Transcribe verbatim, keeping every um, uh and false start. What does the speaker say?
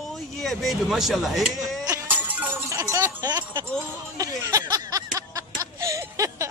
Oh yeah baby, maşallah. Yes, oh yeah. Oh yeah.